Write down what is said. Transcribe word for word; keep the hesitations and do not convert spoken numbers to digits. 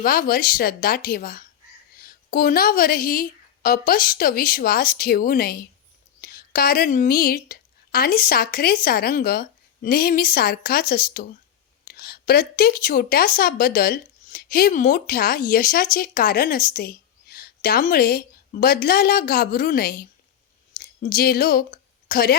देवावर श्रद्धा ठेवा. कोणावरही अपष्ट विश्वास ठेवू नये, कारण मीठ आणि साखरेचा रंग नेहमी सारखाच असतो. प्रत्येक छोटासा बदल हे मोठ्या यशाचे कारण असते, त्यामुळे बदलाला घाबरू नये. जे लोक खऱ्या.